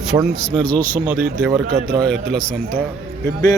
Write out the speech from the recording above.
Friends, మీరు చూస్తున్నది దేవరకద్ర ఎద్దుల సంత. పెబ్బేరు.